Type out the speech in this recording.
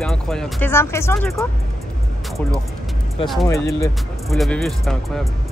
C'est incroyable. Tes impressions du coup? Trop lourd. De toute façon, vous l'avez vu, c'était incroyable.